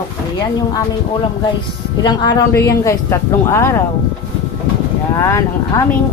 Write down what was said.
Ayan yung aming ulam, guys. Ilang araw na yan, guys? 3 araw. Ayan ang aming